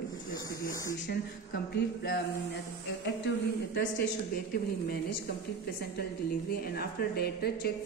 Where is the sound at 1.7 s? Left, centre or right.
Left.